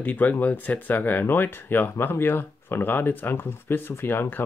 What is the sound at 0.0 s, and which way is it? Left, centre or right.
Speech, left.